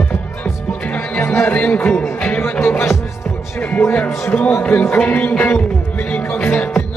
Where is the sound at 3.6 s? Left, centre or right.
Left.